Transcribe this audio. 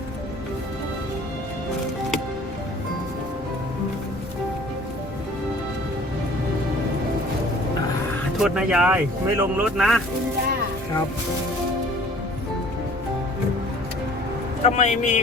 โทษนะยาย ไม่ลงรถนะ ครับ ทำไมมี